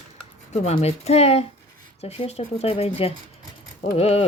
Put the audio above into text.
Tu mamy T. Coś jeszcze tutaj będzie.